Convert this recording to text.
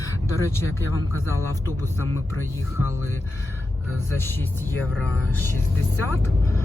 До речі, як я вам казала, автобусом ми проїхали за 6 євро 60.